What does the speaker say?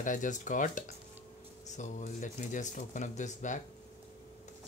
I just got. So let me just open up this bag.